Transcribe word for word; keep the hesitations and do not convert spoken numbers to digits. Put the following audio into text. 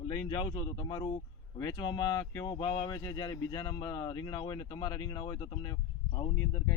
લઈને જાઓ છો તો તમારું વેચવામાં કેવો ભાવ આવે છે? જ્યારે બીજાના મ- રીંગણા હોય ને તમારા રીંગણા હોય તો તમને ભાવની અંદર કાંઈ?